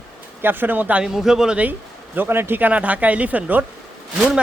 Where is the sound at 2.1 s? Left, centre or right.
Right.